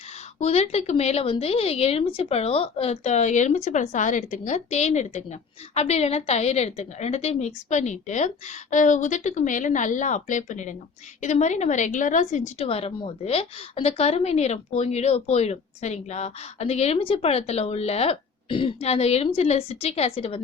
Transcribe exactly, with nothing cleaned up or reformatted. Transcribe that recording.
உதட்டுக்கு மேலே வந்து எலுமிச்சைப்பழம், த எலுமிச்சைப்பழம் சாறு எடுத்துக்கங்க, தேன் எடுத்துக்கங்க, அப்படி இல்லைன்னா தயிர் எடுத்துங்க. ரெண்டுத்தையும் மிக்ஸ் பண்ணிவிட்டு உதட்டுக்கு மேலே நல்லா அப்ளை பண்ணிவிடுங்க. இது மாதிரி நம்ம ரெகுலராக செஞ்சுட்டு வரும்போது அந்த கருமை நிறம் போயிடும் போயிடும் சரிங்களா? அந்த எலுமிச்சை பழத்தில் உள்ள அந்த எலுமிச்சையில் சிட்ரிக் ஆசிட் வந்து.